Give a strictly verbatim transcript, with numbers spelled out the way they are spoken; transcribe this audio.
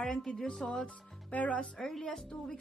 Guaranteed results. Pero as early as two weeks